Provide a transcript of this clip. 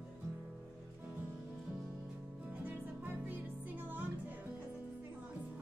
And there's a part for you to sing along to, because it's a sing-along song.